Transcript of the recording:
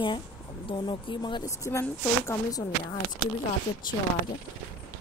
है दोनों की, मगर इसकी मैंने थोड़ी कम ही सुनी है। हाँ, इसकी भी काफ़ी अच्छी आवाज़ है।